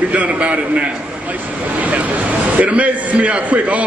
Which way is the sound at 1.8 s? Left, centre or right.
Right.